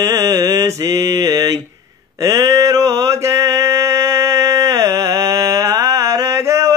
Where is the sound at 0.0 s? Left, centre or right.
Right.